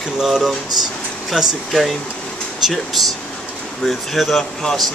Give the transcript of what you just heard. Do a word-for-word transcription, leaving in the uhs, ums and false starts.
Lardons, classic game chips with heather, parsley.